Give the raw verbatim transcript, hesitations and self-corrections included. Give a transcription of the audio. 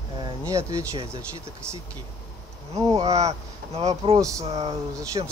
не отвечать за чьи-то косяки. Ну, а на вопрос, зачем